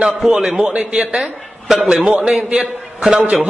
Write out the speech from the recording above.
នៅភក់លាមកនេះទៀតទេ ទឹកលាមកនេះទៀតក្នុងចង្